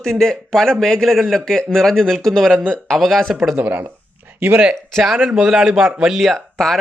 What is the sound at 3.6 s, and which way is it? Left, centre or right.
Speech, right.